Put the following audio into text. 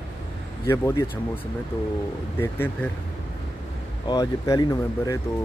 ये बहुत ही अच्छा मौसम है, तो देखते हैं फिर। आज 1 नवंबर है, तो।